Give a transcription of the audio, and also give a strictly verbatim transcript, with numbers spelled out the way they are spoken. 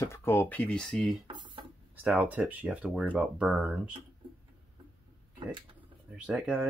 Typical P V C style tips, you have to worry about burns. Okay, there's that guy.